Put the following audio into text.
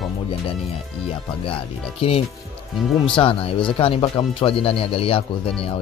Pamoja ndani ya hii hapa gari, lakini ni ngumu sana, haiwezekani mpaka mtu aje ndani ya gari yako then awe.